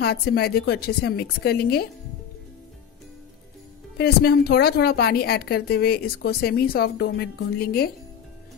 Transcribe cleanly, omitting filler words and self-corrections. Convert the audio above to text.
हाथ से मैदे को अच्छे से हम मिक्स कर लेंगे। फिर इसमें हम थोड़ा थोड़ा पानी ऐड करते हुए इसको semi soft dough में गूंद लेंगे।